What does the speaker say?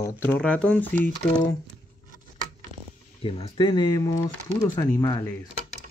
Otro ratoncito. ¿Qué más tenemos? Puros animales.